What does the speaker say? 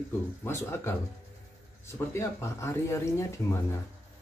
Itu masuk akal. Seperti apa? Ari-arinya di mana?